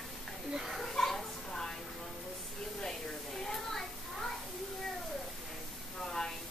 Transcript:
Okay, that's fine. Well, we'll see you later then. Grandma, it's hot in here. Okay, bye.